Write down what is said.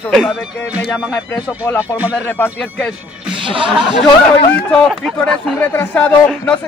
Sabes que me llaman expreso por la forma de repartir el queso. Yo soy listo y tú eres un retrasado. No sé.